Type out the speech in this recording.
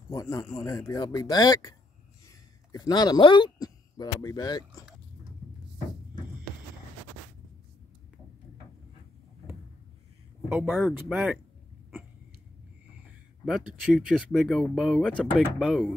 Whatnot and what have you. I'll be back. If not, I'm out, but I'll be back. Old bird's back. About to shoot this big old bow. That's a big bow.